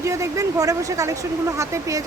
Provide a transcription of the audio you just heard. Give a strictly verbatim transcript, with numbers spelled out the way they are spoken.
Video দেখবেন, ঘরে বসে কালেকশনগুলো হাতে পেয়ে।